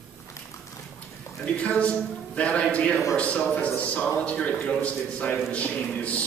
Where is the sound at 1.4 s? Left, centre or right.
Left.